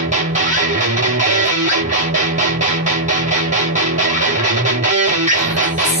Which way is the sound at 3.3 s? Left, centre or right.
Right.